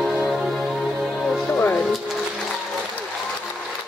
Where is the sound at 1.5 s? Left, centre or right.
Left.